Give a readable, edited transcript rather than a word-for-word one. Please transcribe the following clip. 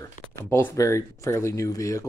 Both very fairly new vehicles.